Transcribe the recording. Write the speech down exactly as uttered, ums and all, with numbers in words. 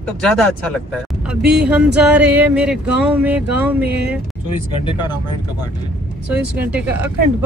तब ज्यादा अच्छा लगता है। अभी हम जा रहे हैं मेरे गांव में। गांव में चौबीस घंटे का रामायण का पाठ है, चौबीस घंटे का अखंड।